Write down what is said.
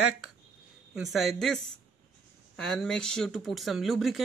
Back inside this, and make sure to put some lubricant.